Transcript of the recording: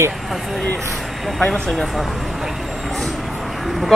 初売りもう買いました、皆さん。僕。